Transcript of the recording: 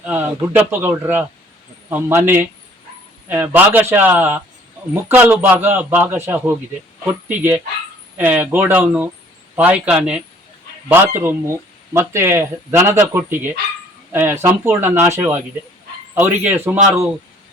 ಗುಡ್ಡಪ್ಪ ಗೌಡರ ಮನೆ ಭಾಗಶಃ ಮುಕ್ಕಾಲು ಭಾಗ ಭಾಗಶಃ ಹೋಗಿದೆ. ಕೊಟ್ಟಿಗೆ, ಗೋಡೌನು, ಪಾಯ್ಖಾನೆ, ಬಾತ್ರೂಮು ಮತ್ತು ದನದ ಕೊಟ್ಟಿಗೆ ಸಂಪೂರ್ಣ ನಾಶವಾಗಿದೆ. ಅವರಿಗೆ ಸುಮಾರು